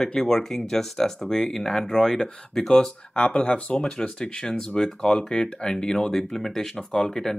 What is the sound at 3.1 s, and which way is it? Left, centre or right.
Speech, left.